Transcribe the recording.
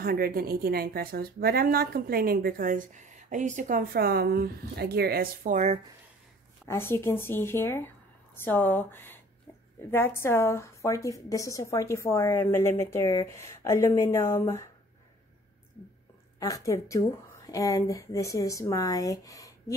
189 pesos. But I'm not complaining because I used to come from a Gear S4, as you can see here. So that's a 40, this is a 44 millimeter aluminum Active 2, and this is my